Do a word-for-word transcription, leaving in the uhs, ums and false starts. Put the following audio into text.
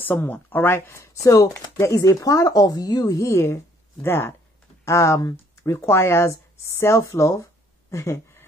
Someone. All right. So there is a part of you here that um requires self-love.